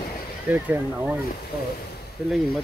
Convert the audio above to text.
이렇게 나와 있고 빌딩이.